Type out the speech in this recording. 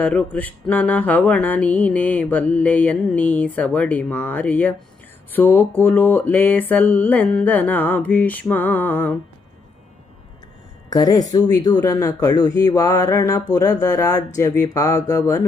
ಕೃಷ್ಣನ ಹವಣ ನೀನೇ ಬಲ್ಲೆಯನ್ನೀ ಸವಡಿ ಮಾರಿಯ ಸೋಕುಲೋ ಲೇಸಲ್ಲೆಂದನ ಭೀಷ್ಮ. ಕರೆಸು ವಿದುರನ ಕಳುಹಿ ವಾರಣಪುರದ ರಾಜ್ಯ ವಿಭಾಗವನು.